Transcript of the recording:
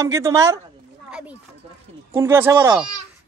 নাম কি তোমার? কোন ক্লাসে পড়ো?